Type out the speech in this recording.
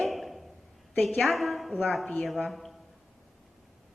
Тетяна Лапієва.